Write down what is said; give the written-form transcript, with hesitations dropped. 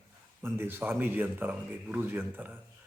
ಮಂದಿ ಸ್ವಾಮೀಜಿ ಅಂತಾರೆ ಅವನಿಗೆ, ಗುರೂಜಿ ಅಂತಾರೆ.